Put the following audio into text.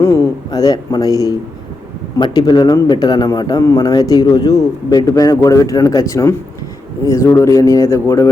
అదే మన ఈ మట్టి పిల్లలను పెట్టాలన్నమాట. మనమైతే ఈరోజు బెడ్ పైన గోడ పెట్టడానికి వచ్చినాం. చూడు, నేనైతే గోడ.